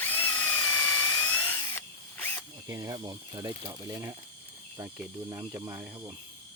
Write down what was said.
โอเคนะครับผมเราได้เจาะไปแล้วนะฮะ สังเกตดูน้ำจะมาเลยครับผม